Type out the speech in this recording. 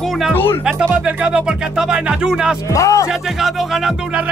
Laguna. Estabas delgado porque estaba en ayunas. Se ha llegado ganando una.